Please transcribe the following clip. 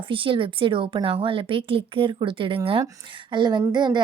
Official website open ஆகும். அதில் போய் கிளிக்கர் கொடுத்துடுங்க. அதில் வந்து அந்த